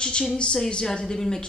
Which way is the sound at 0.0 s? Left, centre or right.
Left.